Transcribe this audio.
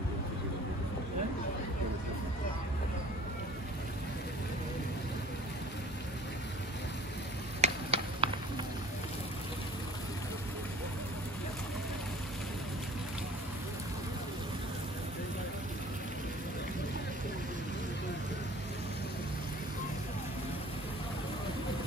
(no speech)